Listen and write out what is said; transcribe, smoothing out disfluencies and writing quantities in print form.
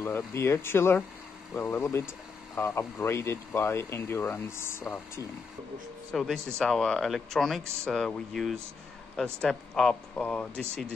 Beer chiller, a little bit upgraded by Nduranz team. So this is our electronics. We use a step up DC.